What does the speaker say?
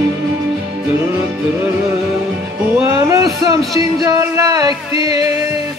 Want something just like this.